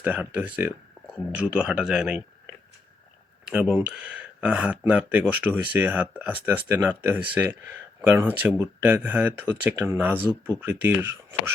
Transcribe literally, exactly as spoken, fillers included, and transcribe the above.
হাঁটতে হয়েছে, খুব দ্রুত হাঁটা যায় নাই এবং হাত নাড়তে কষ্ট হয়েছে, হাত আস্তে আস্তে নাড়তে হয়েছে। কারণ হচ্ছে ভুট্টা ক্ষেত হচ্ছে একটা নাজুক প্রকৃতির ফসল।